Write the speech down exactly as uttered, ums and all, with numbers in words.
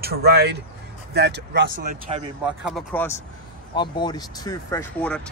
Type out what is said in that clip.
Terrain that Russell and Tammy might come across. On board is two freshwater.